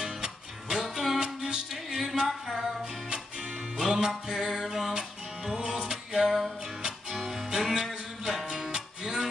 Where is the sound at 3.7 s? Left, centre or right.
Centre.